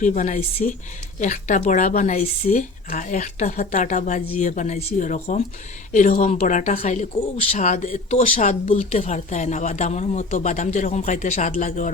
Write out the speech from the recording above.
বানাইছি, একটা বড়া বানাইছি আর একটা পাতাটা বাজিয়ে বানাইছি। এরকম এরকম বড়াটা খাইলে খুব স্বাদ, এত স্বাদ বলতে পারতায় না, বাদামের মতো, বাদাম যেরকম খাইতে স্বাদ লাগে।